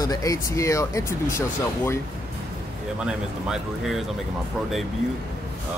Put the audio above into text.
Of the ATL. Introduce yourself, Warrior. Yeah, my name is Damichael Harris. I'm making my pro debut.